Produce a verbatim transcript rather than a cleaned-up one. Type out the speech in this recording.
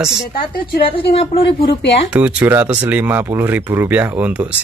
Sudeta tujuh ratus lima puluh ribu rupiah. tujuh ratus lima puluh ribu rupiah untuk.